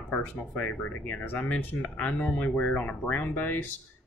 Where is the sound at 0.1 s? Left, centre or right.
Left.